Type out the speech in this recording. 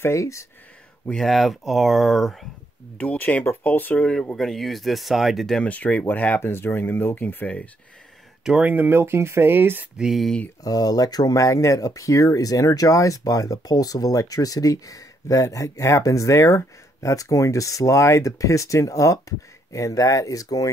Phase. We have our dual chamber pulsator. We're going to use this side to demonstrate what happens during the milking phase. During the milking phase, the electromagnet up here is energized by the pulse of electricity that happens there. That's going to slide the piston up, and that is going